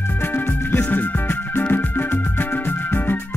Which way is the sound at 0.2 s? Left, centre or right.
Left.